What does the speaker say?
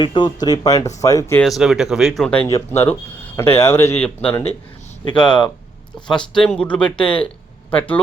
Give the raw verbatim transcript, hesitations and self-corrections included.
To three point five కేజెస్గా వీటి యొక్క wait ఉంటాయని చెప్తున్నారు. అంటే యావరేజ్గా చెప్తున్నానండి. ఇక ఫస్ట్ టైం గుడ్లు పెట్టే పెట్టలు.